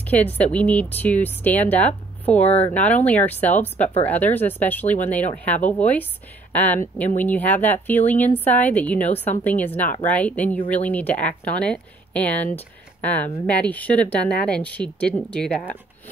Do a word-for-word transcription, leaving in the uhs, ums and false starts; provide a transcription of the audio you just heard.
Kids that we need to stand up for not only ourselves, but for others, especially when they don't have a voice. Um, and when you have that feeling inside that you know something is not right, then you really need to act on it. And um, Maddie should have done that, and she didn't do that.